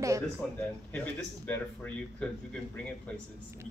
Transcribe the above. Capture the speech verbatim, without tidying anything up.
Đẹp. This one then. Hey, but this is better for you because you can bring it places.